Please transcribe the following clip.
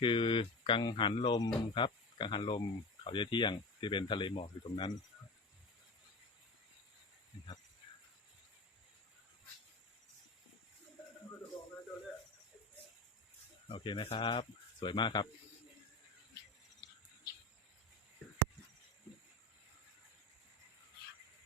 คือกังหันลมครับ กังหันลมเขายายเที่ยงที่เป็นทะเลหมอกอยู่ตรงนั้น นะครับ โอเคนะครับ สวยมากครับ